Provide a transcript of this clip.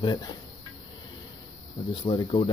Bit. I just let it go down.